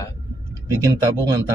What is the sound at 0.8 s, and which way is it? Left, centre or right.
Speech, centre.